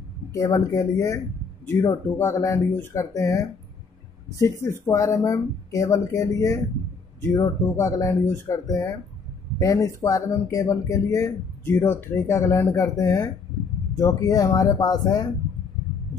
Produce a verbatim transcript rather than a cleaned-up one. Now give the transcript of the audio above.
Cable के लिए zero to का ग्लैंड यूज करते हैं। Six square M M cable के लिए जीरो टू का ग्लैंड यूज करते हैं। Ten square M M cable के लिए जीरो थ्री का ग्लैंड करते हैं, जो कि ये हमारे पास है।